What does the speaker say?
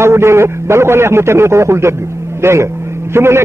Dégg nga, ba lu ko neex mu teg nu ko, waxul dëgg, dégg nga fi mu nekk.